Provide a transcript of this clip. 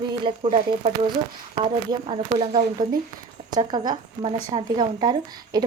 వీళ్ళకు కూడా రేపటి రోజు ఆరోగ్యం అనుకూలంగా ఉంటుంది. చక్కగా మనశ్శాంతిగా ఉంటారు.